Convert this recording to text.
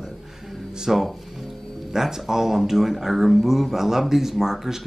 So that's all I'm doing. I love these markers.